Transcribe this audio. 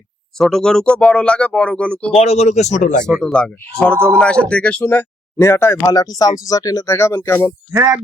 ছোট গরুকে বড় লাগে, বড় গরুকে বড় গরুকে ছোট লাগে। ছোট লাগে। সরজমিনে এসে দেখে শুনে নেওয়াটাই ভালো। একটা চামচুচা টেনে দেখাবেন কেমন? হ্যাঁ।